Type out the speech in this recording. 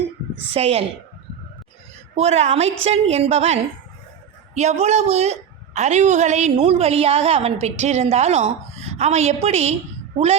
செயல். ஒரு அமைச்சன் என்பவன் எவ்வளவு அறிவுகளை நூல் வழியாக அவன் பெற்றிருந்தாலும் அவன் எப்படி உலக.